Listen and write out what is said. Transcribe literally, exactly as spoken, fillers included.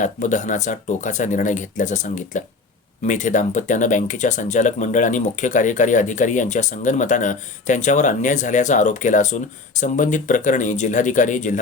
आत्मदहनाचा टोकाचा निर्णय घेतल्याचं सांगितलं. मेथे दाम्पत्यानं बँकेच्या संचालक मंडळ आणि मुख्य कार्यकारी अधिकारी यांच्या संगनमतानं त्यांच्यावर अन्याय झाल्याचा आरोप केला असून संबंधित प्रकरणी जिल्हाधिकारी, जिल्हा.